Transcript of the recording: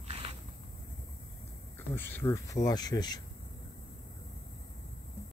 Goes through flushes.